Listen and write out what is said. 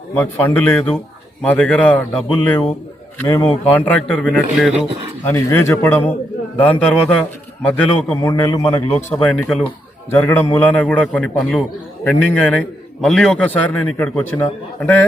మాకు ఫండ్ లేదు, మా దగ్గర డబ్బులు లేవు, మేము కాంట్రాక్టర్ వినట్లేదు అని ఇవే చెప్పడము. దాని తర్వాత మధ్యలో ఒక 3 నెలలు మనకు లోక్సభ ఎన్నికలు జరగడం మూలాన కూడా కొన్ని పనులు పెండింగ్ అయినాయి. మళ్ళీ ఒకసారి నేను ఇక్కడికి వచ్చిన అంటే.